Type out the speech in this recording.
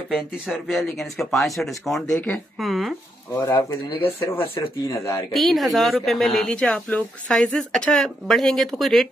3500 रुपया, लेकिन इसका 500 डिस्काउंट दे के और आपको मिलेगा सिर्फ और सिर्फ 3000 का। 3000 रुपए में ले लीजिए आप लोग। साइजेस अच्छा बढ़ेंगे तो कोई रेट।